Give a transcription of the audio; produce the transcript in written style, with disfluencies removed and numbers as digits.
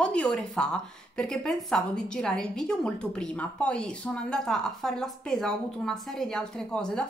Po' di ore fa, perché pensavo di girare il video molto prima, poi sono andata a fare la spesa, ho avuto una serie di altre cose da